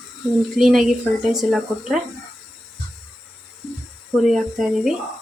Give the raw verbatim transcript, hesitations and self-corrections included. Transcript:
ಇದನ್ನು ಕ್ಲೀನಾಗಿ ಪಲ್ಟೈಸ್ ಎಲ್ಲ ಕೊಟ್ಟರೆ ಪುರಿ ಹಾಕ್ತಾಯಿದ್ದೀವಿ.